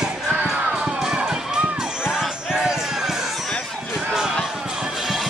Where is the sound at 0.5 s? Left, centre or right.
Centre.